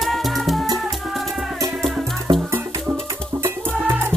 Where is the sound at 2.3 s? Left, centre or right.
Right.